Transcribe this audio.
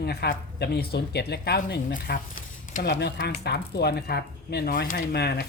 นะครับ จะมี 07 และ 91 นะครับสำหรับแนวทาง 3 ตัวนะครับ แม่น้อยให้มานะ